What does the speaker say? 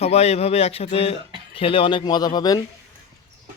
সবাই এভাবে একসাথে খেলে অনেক মজা পাবেন।